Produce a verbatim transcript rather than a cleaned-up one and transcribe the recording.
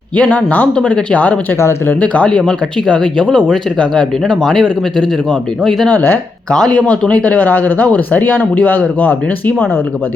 ஏன்னா நாம் தமிழர் கட்சி ஆரம்பித்த காலத்திலிருந்து காளியம்மாள் கட்சிக்காக எவ்வளோ உழைச்சிருக்காங்க அப்படின்னு நம்ம அனைவருக்குமே தெரிஞ்சிருக்கும் அப்படின்னும், இதனால காளியம்மாள் துணைத் தலைவர் ஆகிறதா ஒரு சரியான முடிவாக இருக்கும் அப்படின்னு சீமான் அவர்களுக்கு.